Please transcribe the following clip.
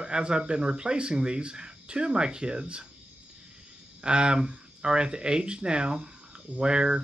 As I've been replacing these, two of my kids are at the age now where